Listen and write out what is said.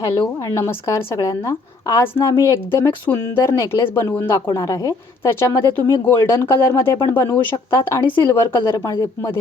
Hello आणि नमस्कार सगळ्यांना. आज ना मी एकदम एक सुंदर नेकलेस बनवून दाखवणार आहे. त्याच्यामध्ये तुम्ही गोल्डन कलरमध्ये पण बनवू शकतात आणि सिल्वर कलरमध्ये.